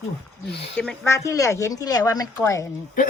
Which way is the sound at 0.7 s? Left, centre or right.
Centre.